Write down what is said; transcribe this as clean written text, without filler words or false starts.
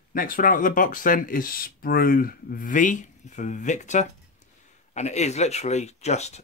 Next one out of the box then is sprue V for Victor, and it is literally just